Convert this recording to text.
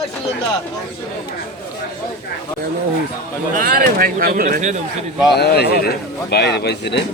আরে ভাই, বাইরে পাইছে রে।